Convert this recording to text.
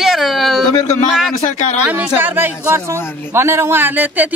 तपाईँहरूको माग अनुसार हामी कारबाही गर्छौँ भनेर उहाँहरूले त्यति।